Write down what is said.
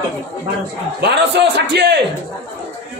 1260।